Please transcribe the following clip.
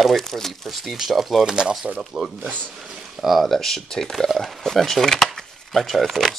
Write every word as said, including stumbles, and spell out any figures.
Gotta wait for the Prestige to upload, and then I'll start uploading this. Uh, that should take, uh, eventually. Might try to throw